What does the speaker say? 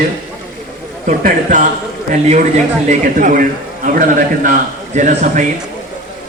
തൊട്ടടുത്ത കല്ലിയോട് ജംഗ്ഷനിലേക്ക് എത്തുമ്പോൾ അവിടെ നടക്കുന്ന ജനസഭയിൽ.